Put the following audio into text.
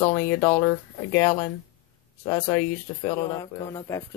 Only $1 a gallon, so that's what I used to fill it up coming up after.